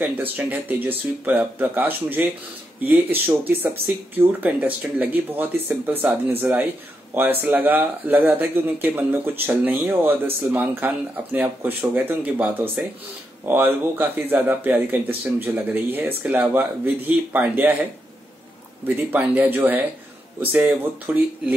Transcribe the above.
Contestant है तेजस्वी प्रकाश। मुझे ये इस शो की सबसे क्यूट कंटेस्टेंट लगी, बहुत ही सिंपल सादी नजर आई और ऐसा लग रहा था कि उनके मन में कुछ छल नहीं है और सलमान खान अपने आप खुश हो गए थे उनकी बातों से और वो काफी ज्यादा प्यारी कंटेस्टेंट मुझे लग रही है। इसके अलावा विधि पांड्या है। विधि पांड्या जो है उसे वो थोड़ी